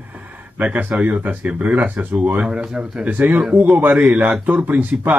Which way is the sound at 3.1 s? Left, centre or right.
Right.